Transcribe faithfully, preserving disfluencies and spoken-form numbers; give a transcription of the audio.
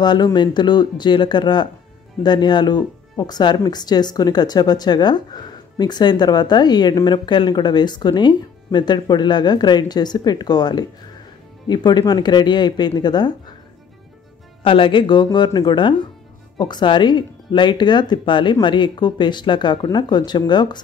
ఆవాలు, మెంతులు, జీలకర్ర, ధనియాలు ఒకసారి మిక్స్ చేసుకుని కచ్చాపచ్చాగా మిక్స్ అయిన తర్వాత ఈ ఎండుమిరపకాయలను కూడా వేసుకుని మెత్తడి పొడిలాగా గ్రైండ్ చేసి పెట్టుకోవాలి. ఈ పొడి మనకి రెడీ అయిపోయింది కదా. అలాగే గోంగూరని కూడా ఒకసారి లైట్గా తిప్పాలి, మరీ ఎక్కువ పేస్ట్లా కాకుండా కొంచెంగా ఒకసారి.